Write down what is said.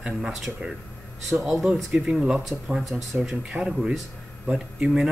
and MasterCard. So although it's giving lots of points on certain categories, but you may